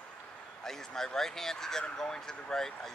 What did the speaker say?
I use my right hand to get him going to the right. I